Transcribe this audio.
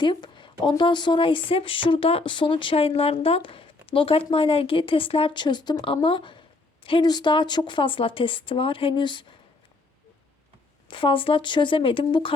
Ondan sonra ise şurada sonuç yayınlarından logaritma ile ilgili testler çözdüm ama henüz daha çok fazla test var. Henüz fazla çözemedim. Bu